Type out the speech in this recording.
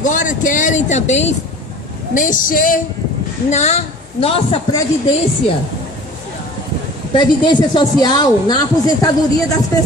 Agora querem também mexer na nossa previdência social, na aposentadoria das pessoas.